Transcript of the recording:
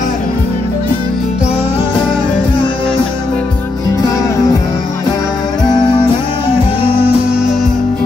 (no speech)